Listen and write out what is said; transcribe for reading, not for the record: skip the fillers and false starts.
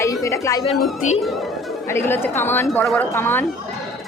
এটা ক্লাইভের মূর্তি। আর এগুলো হচ্ছে কামান, বড় বড় কামান।